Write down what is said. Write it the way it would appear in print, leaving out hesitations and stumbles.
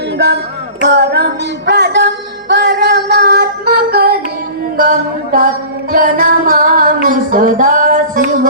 परं प्रदं परमात्मकलिङ्गं तत्र नमामि सदा शिव.